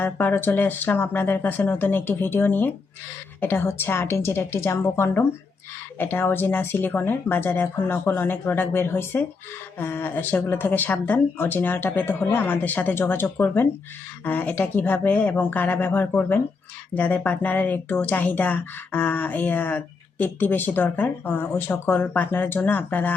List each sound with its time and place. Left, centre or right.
0.0 s speech: left